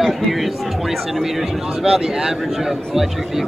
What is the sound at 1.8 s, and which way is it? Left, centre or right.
Speech, centre.